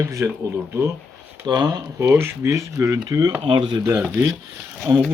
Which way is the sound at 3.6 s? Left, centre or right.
Right.